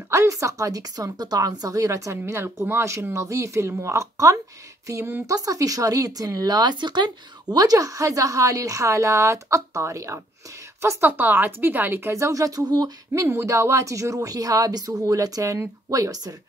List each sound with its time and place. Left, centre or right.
0.1 s speech: right
4.8 s a sound: right
5.2 s speech: right
12.1 s speech: right
13.3 s speech: right